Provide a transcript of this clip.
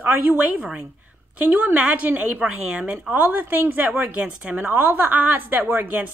Are you wavering? Can you imagine Abraham and all the things that were against him and all the odds that were against